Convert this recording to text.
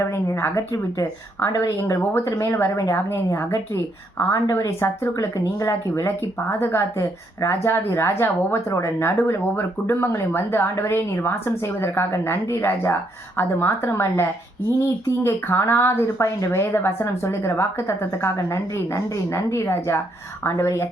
நீர் அகற்றிவிட்டு, ஆண்டவரே, எங்கள் ஒவ்வொருத்தர் மேலும் வர வேண்டிய ஆக்கினையை நீர் அகற்றி, ஆண்டவரை சத்துருக்களுக்கு நீங்களாக்கி விலக்கி பாதுகாத்து, ராஜாதி ராஜா ஒவ்வொருத்தரோட நடுவில் ஒவ்வொரு குடும்பங்களையும் வந்து ஆண்டவரே நீர் வாசம் செய்வதற்காக நன்றி ராஜா. அது மாத்திரமல்ல, இனி தீங்கை காணாது இருப்பாய் என்று வேத வசனம் சொல்லுகிற வாக்கு தத்தத்துக்காக நன்றி, நன்றி, நன்றி ராஜா. ஆண்டவரே.